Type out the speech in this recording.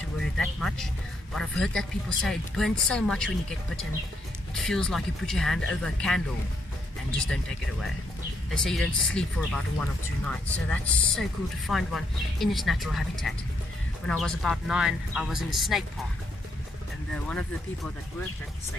To worry that much, but I've heard that people say it burns so much when you get bitten, it feels like you put your hand over a candle and just don't take it away. They say you don't sleep for about 1 or 2 nights, so that's so cool to find one in its natural habitat. When I was about 9, I was in a snake park, and one of the people that worked at the snake